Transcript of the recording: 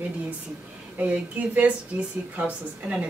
Dwumadie nsi. Ɛyɛ Givers GC Capsules ɛna na.